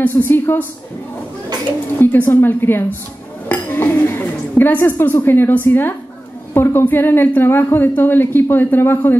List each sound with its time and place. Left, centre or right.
0.0 s a woman's voice: left
2.0 s a woman's voice: left